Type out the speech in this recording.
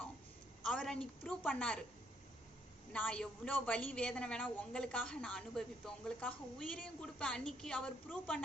அவர் அன்னைக்கு ப்ரூவ் பண்ணாரு, நான் எவ்வளோ வலி வேதனை வேணா உங்களுக்காக நான் அனுபவிப்பேன், உங்களுக்காக உயிரையும் கொடுப்பேன். அன்னைக்கு அவர் ப்ரூவ் பண்ண.